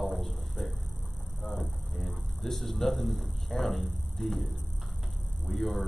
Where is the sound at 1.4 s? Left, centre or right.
Left.